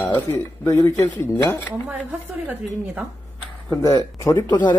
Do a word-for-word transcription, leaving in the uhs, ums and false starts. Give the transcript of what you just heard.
어떻게 너 이렇게 깰 수 있냐? 엄마의 헛소리가 들립니다. 근데 조립도 잘해.